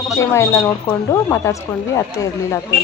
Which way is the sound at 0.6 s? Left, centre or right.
Left.